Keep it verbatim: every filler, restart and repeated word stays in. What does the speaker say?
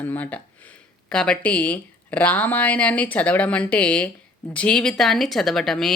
అన్నమాట. కాబట్టి రామాయణాన్ని చదవడం అంటే జీవితాన్ని చదవటమే.